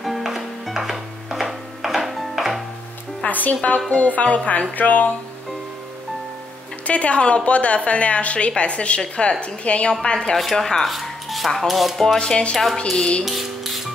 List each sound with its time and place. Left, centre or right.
0.0 s music: centre
3.3 s a woman's voice: left
6.9 s a woman's voice: left
10.0 s a woman's voice: left
10.3 s speech: centre
10.8 s music: centre
12.2 s a woman's voice: left
13.2 s music: centre